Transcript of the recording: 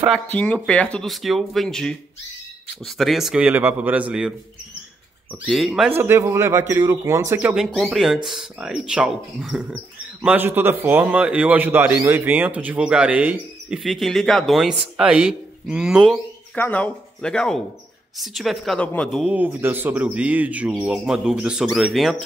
Fraquinho perto dos que eu vendi. Os três que eu ia levar para o brasileiro. Ok? Mas eu devo levar aquele urucum, a não ser que alguém compre antes. Aí, tchau. Mas, de toda forma, eu ajudarei no evento, divulgarei e fiquem ligadões aí no canal. Legal? Se tiver ficado alguma dúvida sobre o vídeo, alguma dúvida sobre o evento,